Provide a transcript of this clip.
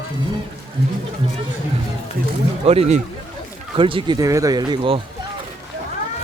어린이 글짓기 대회도 열리고.